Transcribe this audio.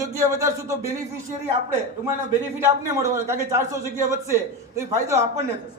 જગ્યા વધારશું તો બેનિફિશિયરી આપણે, ટૂંકમાં બેનિફિટ આપને મળવાનો, કારણ કે 400 જગ્યા વધશે તો એ ફાયદો આપણને થશે.